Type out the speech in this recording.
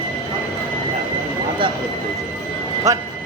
মাথা করতেছে।